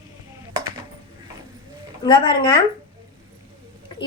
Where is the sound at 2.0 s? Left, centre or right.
Centre.